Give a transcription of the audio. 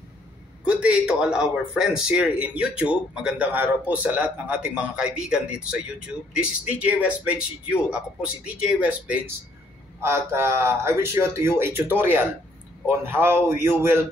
Good day to all our friends here in YouTube. Magandang araw po sa lahat ng ating mga kaibigan dito sa YouTube. This is DJ West Plains You. Ako po si DJ West Plains at I will show to you a tutorial on how you will